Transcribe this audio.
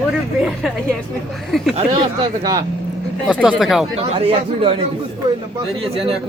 আরে আস্তে আস্তে খা। আস্তে আস্তে খাও। আরে 1 মিনিট হয়নি।